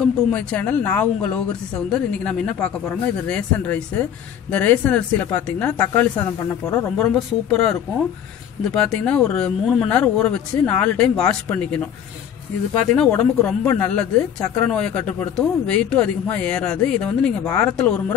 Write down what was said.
Welcome to my channel. நான் உங்கள் லோகர்சி சவுந்தர். இன்றைக்கி நம்ம என்ன பார்க்க போகிறோம்னா, இது ரேஷன் ரைஸு. இந்த ரேஷன் அரிசியில் பார்த்தீங்கன்னா தக்காளி சாதம் பண்ண போகிறோம். ரொம்ப ரொம்ப சூப்பராக இருக்கும். இது பார்த்தீங்கன்னா ஒரு 3 மணி நேரம் ஊற வச்சு 4 டைம் வாஷ் பண்ணிக்கணும். இது பார்த்தீங்கன்னா உடம்புக்கு ரொம்ப நல்லது. சக்கரை நோயை கட்டுப்படுத்தும், வெயிட்டும் அதிகமாக ஏறாது. இதை வந்து நீங்கள் வாரத்தில் ஒரு முறை